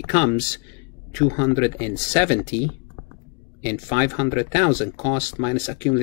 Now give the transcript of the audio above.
Becomes 270 and 500,000 cost minus accumulated.